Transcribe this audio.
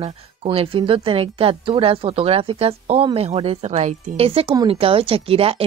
Con el fin de obtener capturas fotográficas o mejores ratings. Ese comunicado de Shakira.